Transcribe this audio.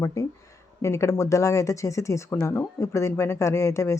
కాబట్టి నేను ఇక్కడ ముద్దలాగా అయితే చేసి తీసుకున్నాను. ఇప్పుడు దీనిపైన కర్రీ అయితే.